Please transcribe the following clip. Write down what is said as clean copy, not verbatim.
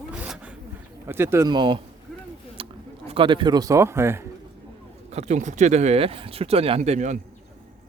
어쨌든 뭐 국가대표로서 각종 국제대회에 출전이 안 되면.